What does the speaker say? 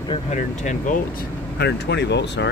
110 volts, 120 volts, sorry.